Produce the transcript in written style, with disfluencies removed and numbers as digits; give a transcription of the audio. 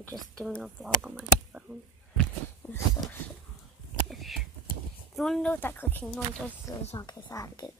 Just doing a vlog on my phone and stuff. So if you want to know what that clicking noise was, it was not because I had to get.